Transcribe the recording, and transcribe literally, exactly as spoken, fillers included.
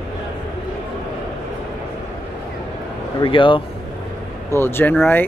There we go. A little GenRight.